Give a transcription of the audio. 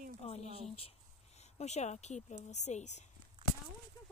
Olha, gente. Vou mostrar aqui pra vocês.